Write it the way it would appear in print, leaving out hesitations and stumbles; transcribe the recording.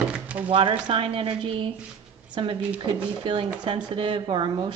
A water sign energy. Some of you could be feeling sensitive or emotional.